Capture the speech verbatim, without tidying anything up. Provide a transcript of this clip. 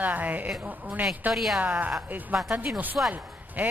Eh, una historia bastante inusual.